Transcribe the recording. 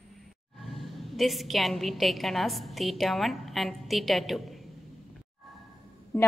This can be taken as theta 1 and theta 2.